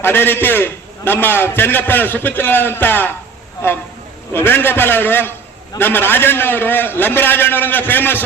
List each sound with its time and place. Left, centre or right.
0.0 s a man's voice: left
4.3 s a man's voice: left